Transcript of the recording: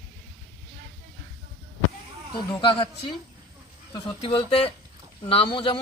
তো ধোকা খাচ্ছি। তো সত্যি বলতে নামও যেমন।